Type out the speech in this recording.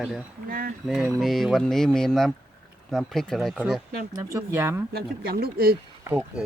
เดี๋ยว นี่มีวันนี้มีน้ำพริกอะไรเขาเรียก น้ำชุบย น้ำชุบยำลูกอึก ลูก